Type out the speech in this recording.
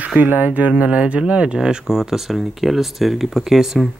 Kai leidžia ar neleidžia, leidžia. Aišku, va tas salnikėlis, tai irgi pakeisim.